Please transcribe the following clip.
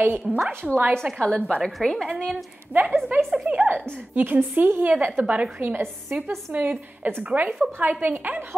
A much lighter colored buttercream, and then that is basically it. You can see here that the buttercream is super smooth. It's great for piping and